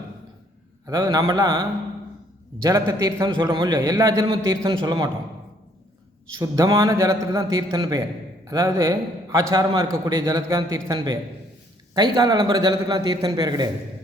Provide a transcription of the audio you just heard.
அதாவது நாமெல்லாம் ஜலத்தை தீர்த்தம்னு சொல்கிறோமோ இல்லையோ, எல்லா ஜலமும் தீர்த்தம்னு சொல்ல மாட்டோம். சுத்தமான ஜலத்துக்கு தான் தீர்த்தம்னு பெயர். அதாவது ஆச்சாரமாக இருக்கக்கூடிய ஜலத்துக்கு தான் தீர்த்தம்னு பெயர். கை கால் அலம்புற ஜலத்துக்கெலாம் தீர்த்தம்னு பெயர் கிடையாது.